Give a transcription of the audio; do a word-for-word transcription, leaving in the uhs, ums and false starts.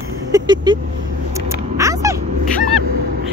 Ozzy, come on.